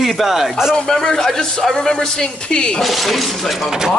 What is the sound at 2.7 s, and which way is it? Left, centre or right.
Speech, centre.